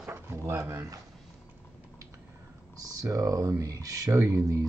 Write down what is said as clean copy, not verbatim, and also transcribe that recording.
11. So let me show you these.